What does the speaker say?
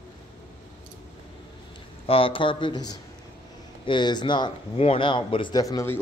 Carpet is not worn out, but it's definitely